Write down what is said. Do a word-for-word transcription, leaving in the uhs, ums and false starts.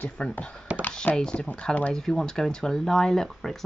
Different shades, different colourways. If you want to go into a lilac, for example.